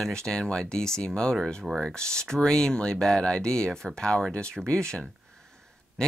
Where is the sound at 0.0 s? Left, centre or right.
Centre.